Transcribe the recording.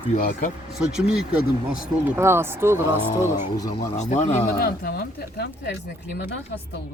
Hakan? Saçımı yıkadım, hasta olurum. Hasta olur, hasta olur. O zaman İşte aman ha. klimadan tam tersine klimadan hasta olur.